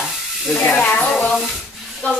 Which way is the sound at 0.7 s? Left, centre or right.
Left.